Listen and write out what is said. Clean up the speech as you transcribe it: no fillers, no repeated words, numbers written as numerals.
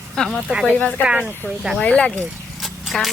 আমার তো কই মাছ কান কই ভয় লাগে। কান।